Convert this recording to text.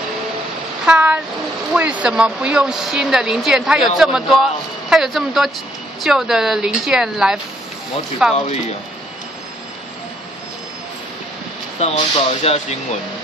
他为什么不用新的零件？他有这么多旧的零件来谋取暴利啊！上网找一下新闻。